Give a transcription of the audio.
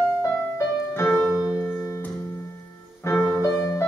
(no speech)